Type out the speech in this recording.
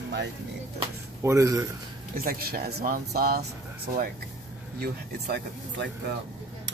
Might need this. What is it? It's like Schezwan sauce. So like, it's like the.